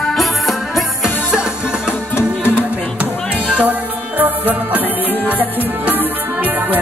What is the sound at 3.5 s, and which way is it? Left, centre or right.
Music, right.